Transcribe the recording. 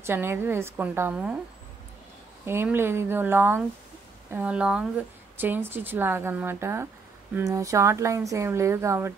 అనేది వేసుకుంటాము. ఏం లేదు, ఇది long chain stitch లాగా అనమాట. షార్ట్ లైన్స్ ఏం లేవు కాబట్టి.